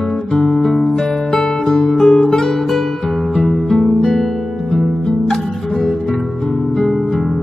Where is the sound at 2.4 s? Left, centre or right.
Centre.